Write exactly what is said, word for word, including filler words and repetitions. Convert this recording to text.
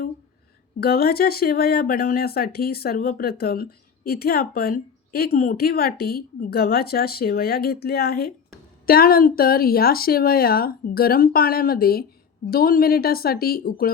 गव्हाच्या शेवया बनवण्यासाठी सर्वप्रथम इथे आपण एक मोठी वाटी गव्हाच्या शेवया घेतल्या आहे. त्यानंतर या शेवया गरम पाण्यामध्ये दोन मिनिटांसाठी उकळवून.